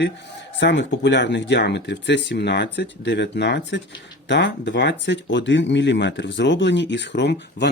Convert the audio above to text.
Самих популярних діаметрів це 17, 19 та 21 мм, зроблені із хром.